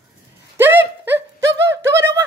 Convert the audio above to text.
Tubba, tubba, tubba.